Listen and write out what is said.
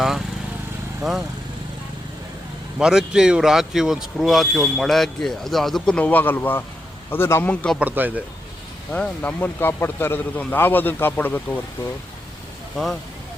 ಹಾಂ, ಮರಕ್ಕೆ ಇವ್ರು ಹಾಕಿ ಒಂದು ಸ್ಕ್ರೂ ಹಾಕಿ ಒಂದು ಮಳೆ ಹಾಕಿ ಅದಕ್ಕೂ ನೋವಾಗಲ್ವಾ? ಅದು ನಮ್ಮನ್ನು ಕಾಪಾಡ್ತಾ ಇದೆ. ನಮ್ಮನ್ನು ಕಾಪಾಡ್ತಾ ಇರೋದ್ರಿಂದ ನಾವು ಅದನ್ನು ಕಾಪಾಡಬೇಕು ಹೊರತು. ಹಾಂ.